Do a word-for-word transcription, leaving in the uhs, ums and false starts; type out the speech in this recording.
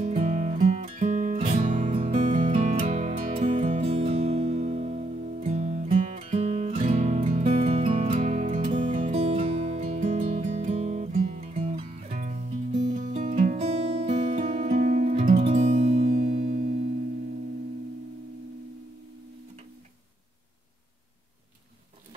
(no speech)